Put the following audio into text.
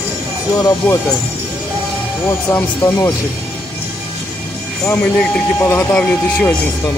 Все работает. Вот сам станочек. Там электрики подготавливают еще один станок.